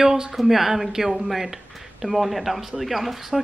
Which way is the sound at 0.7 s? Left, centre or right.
Centre.